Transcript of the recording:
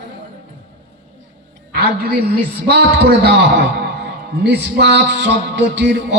আর যদি নিসবাত করে দেওয়া হয়, নিসবাত শব্দটির।